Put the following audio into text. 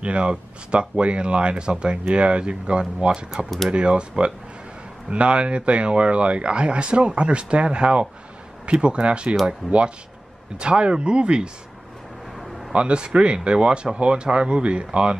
You know, stuck waiting in line or something. Yeah, you can go ahead and watch a couple videos, but not anything where like I still don't understand how people can actually like watch entire movies on the screen. They watch a whole entire movie on.